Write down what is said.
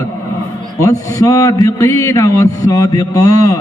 ওয়াস-সাদিকিনা ওয়াস-সাদিকাত।